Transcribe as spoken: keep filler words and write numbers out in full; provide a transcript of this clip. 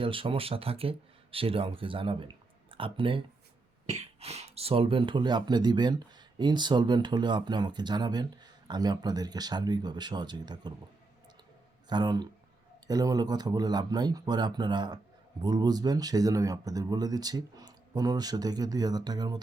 সমস্যা থাকে সেটা আমাকে জানাবেন। আপনি সলভেন্ট হলে আপনি দিবেন, ইনসলভেন্ট হলেও আপনি আমাকে জানাবেন, আমি আপনাদেরকে সার্বিকভাবে সহযোগিতা করব। কারণ এলোমেলো কথা বলে লাভ নাই, পরে আপনারা ভুল বুঝবেন, সেই জন্য আমি আপনাদের বলে দিচ্ছি পনেরোশো থেকে দুই হাজার টাকার মতো।